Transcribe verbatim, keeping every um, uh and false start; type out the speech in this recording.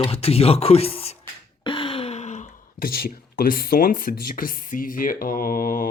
Якось. До речі, коли сонце, дуже красиві. А...